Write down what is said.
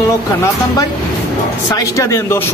লক্ষা Nathan ভাই, সাইজটা দেন।